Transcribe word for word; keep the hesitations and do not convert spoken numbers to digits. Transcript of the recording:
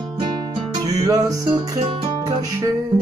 Tu as un secret caché.